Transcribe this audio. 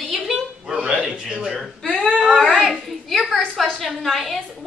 The evening? We're ready, Ginger. Boo! All right. Your first question of the night is,